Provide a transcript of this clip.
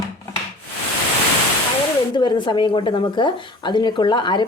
പയർ വെന്ത് വരുന്ന സമയം കൊണ്ട് നമുക്ക് അതിനൊക്കെയുള്ള.